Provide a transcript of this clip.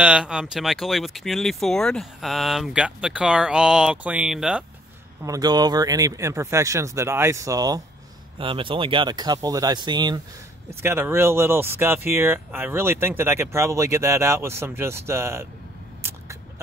I'm Tim Ikoli with Community Ford. Got the car all cleaned up. I'm going to go over any imperfections that I saw. It's only got a couple that I've seen. It's got a real little scuff here. I really think that I could probably get that out with some just